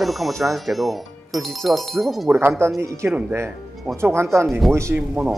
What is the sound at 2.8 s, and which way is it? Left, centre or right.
Speech, right.